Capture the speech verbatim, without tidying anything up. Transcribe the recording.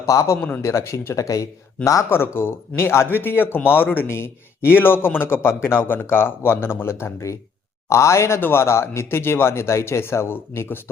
పాపము నుండి రక్షించుటకై నా కొరకు నీ అద్వితీయ కుమారుడిని ఈ లోకమునకు పంపినావు గనుక వందనములు తండ్రి. ఆయన ద్వారా నిత్య జీవాన్ని దయచేశావు, నీకు.